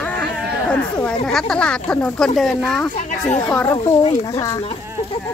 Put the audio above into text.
คนสวยนะคะ ตลาดถนนคนเดินเนาะศีขรภูมินะคะ